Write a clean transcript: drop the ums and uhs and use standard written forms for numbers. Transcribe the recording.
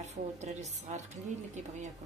عرفوا الدراري الصغار قليل اللي كيبغي ياكل.